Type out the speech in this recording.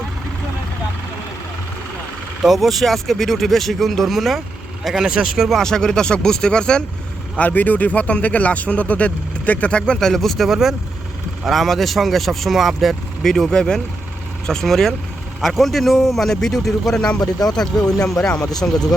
তো অবশ্যই আজকে ভিডিওটি বেশি কোন ধরবো না, এখানে শেষ করবো। আশা করি দর্শক বুঝতে পারছেন। আর ভিডিওটি প্রথম থেকে লাস্ট পর্যন্ত দেখতে থাকবেন, তাহলে বুঝতে পারবেন। আর আমাদের সঙ্গে সবসময় আপডেট ভিডিও পাবেন সবসময় রিয়েল। আর কন্টিনিউ মানে ভিডিওটির উপরে নাম্বারটি দেওয়া থাকবে, ওই নাম্বারে আমাদের সঙ্গে যোগাযোগ।